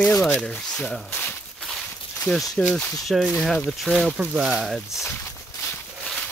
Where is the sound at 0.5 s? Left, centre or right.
Left.